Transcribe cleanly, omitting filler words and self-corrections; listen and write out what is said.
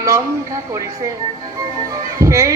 উলংঘা কৰিছে। সেই।